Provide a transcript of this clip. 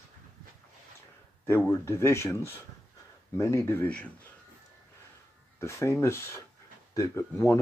There were divisions, many divisions. The famous, one